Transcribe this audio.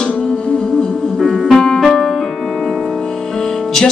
Just.